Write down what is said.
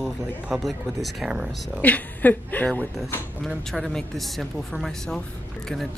Like public with this camera, so bear with us. I'm gonna try to make this simple for myself. I'm gonna